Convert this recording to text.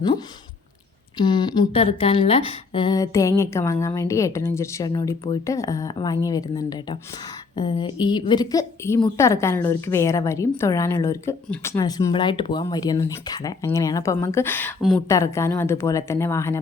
മുട്ട ഇറക്കാനുള്ള തേങ്ങയൊക്കെ വാങ്ങാൻ വേണ്ടി ഏട്ടനും ചെറുച്ചേട്ടനോടി പോയിട്ട് വാങ്ങി വരുന്നുണ്ട് കേട്ടോ. ഇവർക്ക് ഈ മുട്ട ഇറക്കാനുള്ളവർക്ക് വേറെ വരിയും തൊഴാനുള്ളവർക്ക് സിമ്പിളായിട്ട് പോകാൻ വരിയൊന്നും നിൽക്കാതെ അങ്ങനെയാണ്. അപ്പോൾ നമുക്ക് മുട്ട ഇറക്കാനും അതുപോലെ തന്നെ വാഹന.